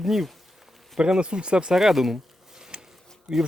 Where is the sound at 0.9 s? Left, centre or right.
Centre.